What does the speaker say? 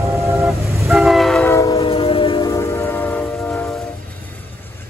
(no speech)